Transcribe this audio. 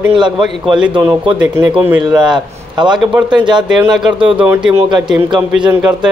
लगभग इक्वली दोनों को देखने को मिल रहा है। अब आगे बढ़ते हैं, ज़्यादा देर ना करते हुए दोनों टीमों का टीम कंपेरिजन करते हैं।